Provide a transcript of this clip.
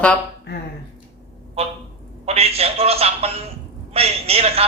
ครับ อ่า พอดีเสียงโทรศัพท์มันไม่นี้นะครับ